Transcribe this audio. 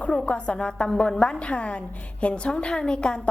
ครูกศนตำบลบ้านทาน เห็นช่องทางในการ